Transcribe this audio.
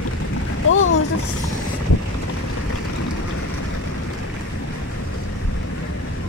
Oo,